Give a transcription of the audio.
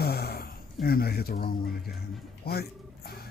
And I hit the wrong one again. Why?